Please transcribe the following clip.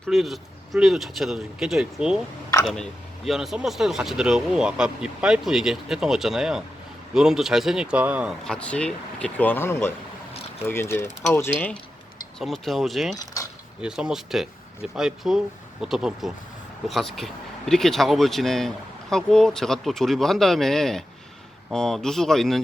Fluid 자체도 지금 깨져 있고, 그 다음에 이 안에 thermostat도 같이 들어가고, 아까 이 파이프 얘기했던 거 있잖아요. 요놈도 잘 새니까 같이 이렇게 교환하는 거예요. 여기 이제 housing, thermostat housing, 이게 thermostat, 이게 파이프, water pump, 요 가스켓 이렇게 작업을 진행하고, 제가 또 조립을 한 다음에 누수가 있는지.